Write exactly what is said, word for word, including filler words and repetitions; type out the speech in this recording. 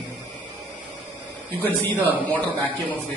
You can see the motor vacuum of it.